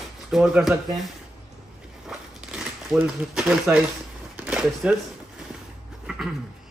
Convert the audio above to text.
Store कर सकते हैं full size pistols.